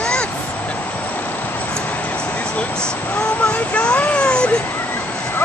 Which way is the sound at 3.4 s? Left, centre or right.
Left.